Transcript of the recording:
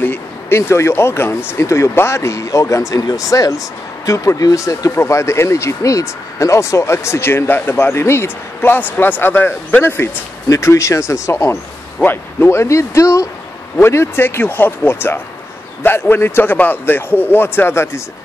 Into your organs, into your body organs, into your cells, to produce, to provide the energy it needs, and also oxygen that the body needs, plus other benefits, nutrition and so on. Right. Now, when you take your hot water, that when you talk about the hot water that is